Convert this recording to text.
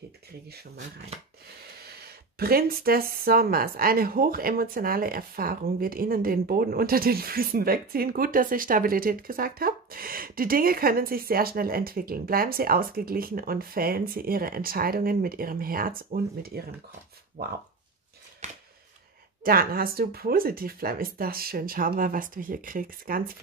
Kriege ich schon mal rein. Prinz des Sommers. Eine hochemotionale Erfahrung wird Ihnen den Boden unter den Füßen wegziehen. Gut, dass ich Stabilität gesagt habe. Die Dinge können sich sehr schnell entwickeln. Bleiben Sie ausgeglichen und fällen Sie Ihre Entscheidungen mit Ihrem Herz und mit Ihrem Kopf. Wow. Dann hast du positiv bleiben. Ist das schön. Schau mal, was du hier kriegst. Ganz